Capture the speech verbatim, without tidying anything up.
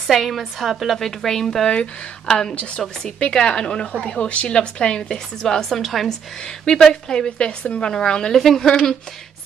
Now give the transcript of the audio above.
Same as her beloved rainbow, um, just obviously bigger and on a hobby horse. She loves playing with this as well. Sometimes we both play with this and run around the living room.